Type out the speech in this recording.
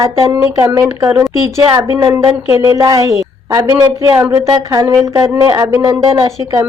चाहत्यांनी कमेंट करून तिचे अभिनंदन केलेलं आहे. अभिनेत्री अमृता खानविलकरने अभिनंदन अशी कमेंट.